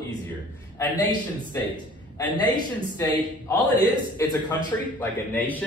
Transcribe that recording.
Easier. A nation state. A nation state, all it is, it's a country, like a nation.